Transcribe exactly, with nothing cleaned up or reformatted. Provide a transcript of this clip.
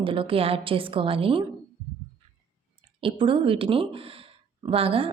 ఇందులోకి యాడ్ చేసుకోవాలి. ఇప్పుడు వీటిని బాగా.